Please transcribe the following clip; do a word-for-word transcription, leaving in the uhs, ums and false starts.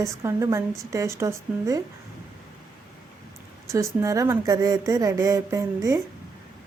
వేసుకోండి, మంచి టేస్ట్ వస్తుంది. చూస్తున్నారా, మన కర్రీ అయితే రెడీ అయిపోయింది.